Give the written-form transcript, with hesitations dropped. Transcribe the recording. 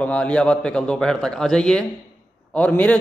अलियाबाद पे कल दोपहर तक आ जाइए और मेरे।